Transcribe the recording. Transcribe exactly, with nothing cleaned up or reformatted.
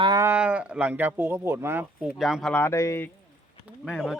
หลังจากปลูกข้าวโพดมาปลูกยางพาราได้ แม่มา